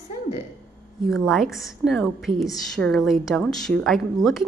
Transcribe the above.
Send it. You like snow peas, surely, don't you? I'm looking.